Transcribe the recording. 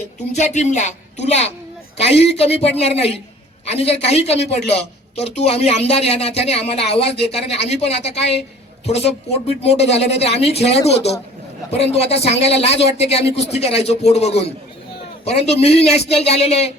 तुमच्या टीमला तुला काहीही कमी पडणार नाही आणि जर काही कमी पडलं तर तू आम्ही आमदार या नात्याने आम्हाला आवाज दे, कारण आम्ही पण आता काय थोडंसं पोटबीट मोठं झालं नाही तर आम्ही खेळाडू होतो, परंतु आता सांगायला लाज वाटते की आम्ही कुस्ती करायचो पोट बघून, परंतु मीही नॅशनल झालेलो आहे.